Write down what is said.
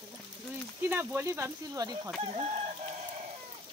दुई किन भोलि भए पनि सिलगढी फर्किन्छु।